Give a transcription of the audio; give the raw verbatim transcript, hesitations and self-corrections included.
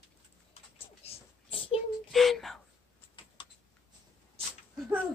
Hand move.